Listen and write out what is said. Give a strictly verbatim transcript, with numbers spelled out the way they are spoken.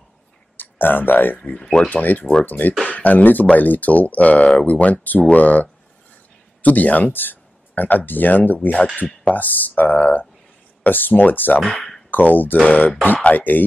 And I we worked on it, worked on it, and little by little, uh, we went to, uh, to the end. And at the end, we had to pass uh, a small exam called uh, B I A.